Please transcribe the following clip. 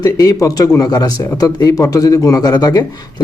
এই পদটা গুণাকার আছে, অর্থাৎ এই পদটা যদি গুণাকারে থাকে।